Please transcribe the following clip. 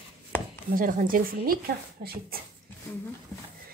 مازال غنديرو في الميكا باش.